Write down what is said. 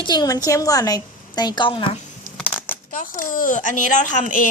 จริงมันเข้มกว่าในกล้องนะ ก็คืออันนี้เราทำเอง